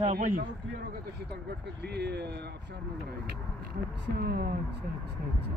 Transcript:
वही। क्लियर होगा तो शैतानगढ़ का आबशार नजर आएगा। अच्छा।